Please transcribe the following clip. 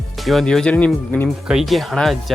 ಈ ಒಂದು ಯೋಜನೆ ನಿಮ್ಮ ಕೈಗೆ ಹಣ.